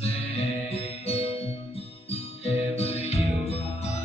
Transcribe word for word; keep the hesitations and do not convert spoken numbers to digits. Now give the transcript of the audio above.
Wherever you are.